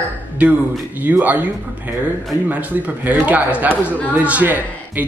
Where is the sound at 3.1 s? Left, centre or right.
Centre.